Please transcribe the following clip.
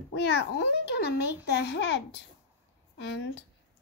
We are only gonna make the head and.